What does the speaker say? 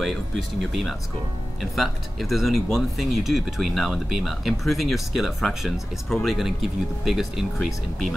Way of boosting your BMAT score. In fact, if there's only one thing you do between now and the BMAT, improving your skill at fractions is probably going to give you the biggest increase in BMAT.